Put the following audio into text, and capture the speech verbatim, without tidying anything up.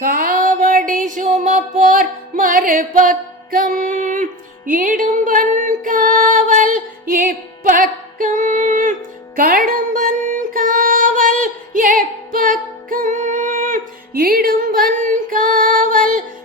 காவடி சுமப்போர் மறுபக்கம், இடும்பன் காவல் இப்பக்கம், கடம்பன் காவல் எப்பக்கம், இடும்பன் காவல்.